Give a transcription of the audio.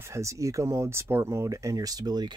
Has eco mode, sport mode, and your stability